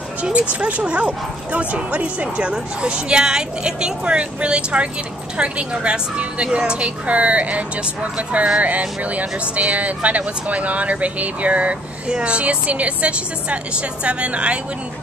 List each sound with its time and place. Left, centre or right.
0.2 s speech: right